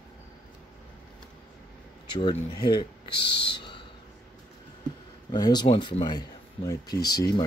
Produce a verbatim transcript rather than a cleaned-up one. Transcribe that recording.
Jordan Hicks. Now here's one for my, my P C, my